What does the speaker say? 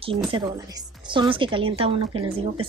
15 dólares. Son los que calienta uno que les digo que